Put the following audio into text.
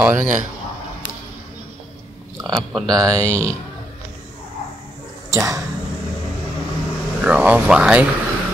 Coi nó nha. Up ở đây. Chà, rõ vãi.